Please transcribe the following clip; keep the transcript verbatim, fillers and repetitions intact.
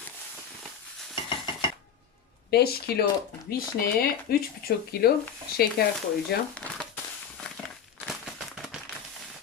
beş kilo vişneye üç buçuk kilo şeker koyacağım.